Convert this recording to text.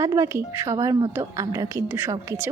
বাদ বাকি সবার মতো আমরাও কিন্তু সব কিছু।